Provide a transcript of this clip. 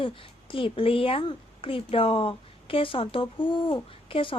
กลีบเลี้ยง กลีบดอก เกสรตัวผู้ เกสร